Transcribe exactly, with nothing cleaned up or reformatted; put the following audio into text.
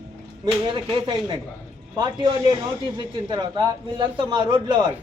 మీ మీద కేసు అయిందని. Forty one ఏ notice ఇచ్చిన తర్వాత వీళ్ళంతా మా రోడ్లో వాళ్ళు.